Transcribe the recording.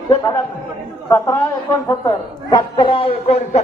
17 69. 17 69.